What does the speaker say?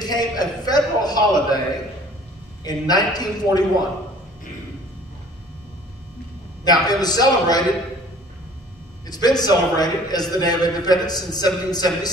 Became a federal holiday in 1941. Now, it was celebrated, it's been celebrated as the Day of Independence since 1776.